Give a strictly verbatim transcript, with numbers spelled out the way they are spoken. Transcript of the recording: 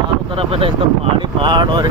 चारों तरफ है ना एकदम पहाड़ी पहाड़ और।